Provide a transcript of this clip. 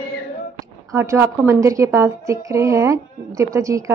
और जो आपको मंदिर के पास दिख रहे हैं देवता जी का।